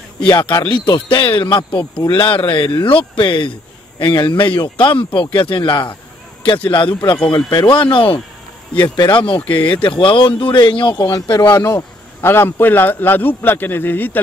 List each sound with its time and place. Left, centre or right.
0.3 s a man's voice: left
2.0 s speech: left
8.7 s speech: left
11.1 s speech: left
11.5 s speech: left
12.2 s a man's voice: left